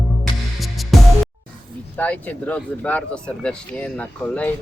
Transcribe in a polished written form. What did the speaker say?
Witajcie, drodzy, bardzo serdecznie na kolejnym.